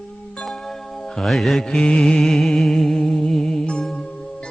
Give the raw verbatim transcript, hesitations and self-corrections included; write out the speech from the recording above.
അഴകേ.